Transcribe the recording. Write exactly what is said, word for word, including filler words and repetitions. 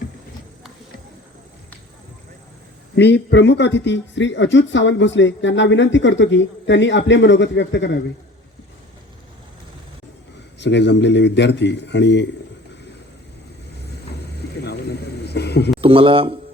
मी प्रमुख अतिथी श्री अच्युत सावंत भोसले यांना विनंती करतो की त्यांनी आपले मनोगत व्यक्त करावे. सगळे जमलेले विद्यार्थी आणि तुम्हाला.